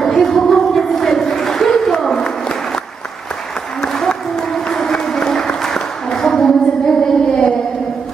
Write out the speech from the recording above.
أحبكم كلكم. الحب متبادل، الحب متبادل.